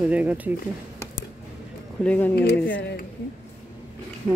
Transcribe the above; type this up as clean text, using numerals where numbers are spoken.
हो जाएगा, ठीक है, खुलेगा नहीं मेरे से।